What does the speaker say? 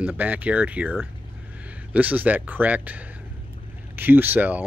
In the backyard here, this is that cracked Qcell.